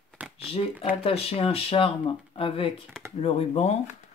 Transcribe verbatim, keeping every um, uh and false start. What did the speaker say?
J'ai attaché un charme avec le ruban.